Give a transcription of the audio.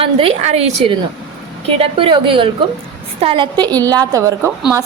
മന്ത്രി അറിയിച്ചിരുന്നു. കിടപ്പ് രോഗികൾക്കും സ്ഥലത്ത് ഇല്ലാത്തവർക്കും.